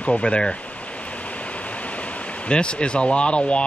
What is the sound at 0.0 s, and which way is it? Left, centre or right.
Speech, left.